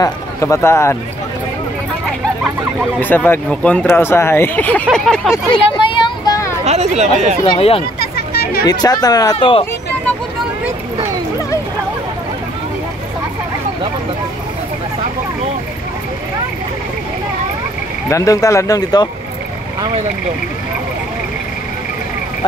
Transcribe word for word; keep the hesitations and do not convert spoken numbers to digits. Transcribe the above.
Kabataan. Bisa pag mukontra usahay. Sila Mayang ba? Ano sila Mayang? Sila Mayang. I-chat na na nato. Dapat nagsabot mo. Landong ta, landong dito. Ah, may landong.